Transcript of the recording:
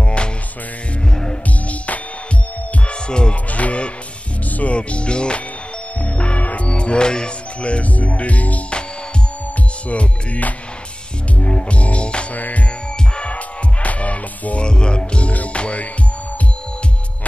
Know what I'm saying? Sub Juck, Sub Duck, and Grace, Classy D, Sub E. You know what I'm saying? All them boys out there that way.